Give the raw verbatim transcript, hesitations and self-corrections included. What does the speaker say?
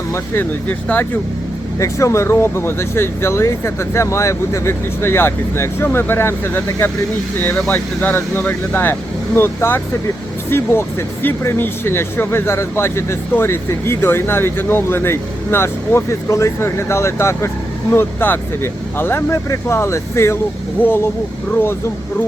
Машину зі Штатів. Якщо ми робимо, за щось взялися, то це має бути виключно якісно. Якщо ми беремося за таке приміщення, і ви бачите, зараз воно виглядає ну так собі, всі бокси, всі приміщення, що ви зараз бачите, сторіси, відео і навіть оновлений наш офіс, колись виглядали також ну так собі. Але ми приклали силу, голову, розум, руку.